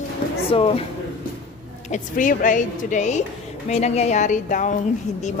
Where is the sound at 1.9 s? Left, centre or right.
Left.